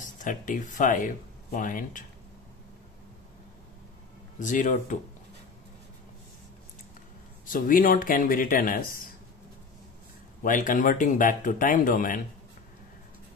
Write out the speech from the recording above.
35.02. So V naught can be written as, while converting back to time domain,